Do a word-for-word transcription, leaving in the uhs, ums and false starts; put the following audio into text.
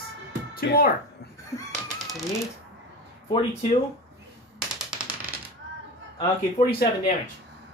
Yeah. Two more. twenty-eight, forty-two. Okay, forty-seven damage.